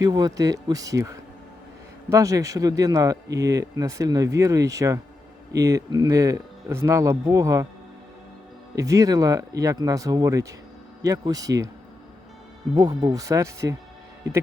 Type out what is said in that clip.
Оспівувати усіх. Навіть якщо людина і не сильно віруюча, і не знала Бога, вірила, як нас говорить, як усі. Бог був в серці. І